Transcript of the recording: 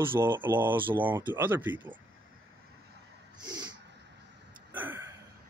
Those laws along to other people.